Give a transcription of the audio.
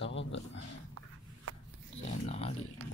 刀本在哪里？